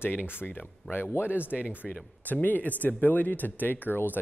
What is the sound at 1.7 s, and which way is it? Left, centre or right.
Speech, left.